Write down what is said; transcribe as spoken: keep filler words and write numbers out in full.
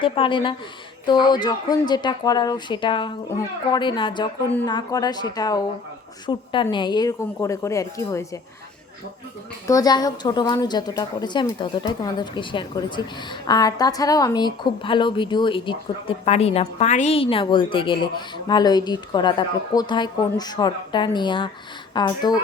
পারে না। তো যখন যেটা করার ও সেটা করে না, যখন না করার সেটা ও শ্যুটটা নেয়, এরকম করে করে আর কি হয়েছে। তো যাই হোক, ছোটো মানুষ যতটা করেছে আমি ততটাই তোমাদেরকে শেয়ার করেছি। আর তাছাড়াও আমি খুব ভালো ভিডিও এডিট করতে পারি না, পারিই না বলতে গেলে ভালো এডিট করা, তারপরে কোথায় কোন শটটা নেওয়া, তো।